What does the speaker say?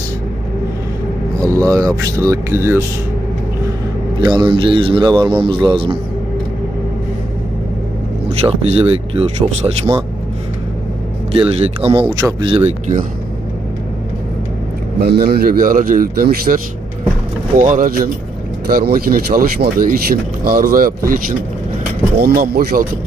Vallahi yapıştırdık gidiyoruz. Bir an önce İzmir'e varmamız lazım. Uçak bizi bekliyor. Çok saçma gelecek ama uçak bizi bekliyor. Benden önce bir araca yüklemişler. O aracın termokini çalışmadığı için, arıza yaptığı için ondan boşaltıp